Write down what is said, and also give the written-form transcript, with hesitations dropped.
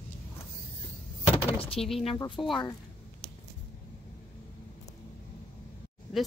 Here's TV number 4. This